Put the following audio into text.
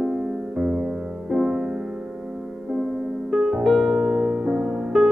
(no speech)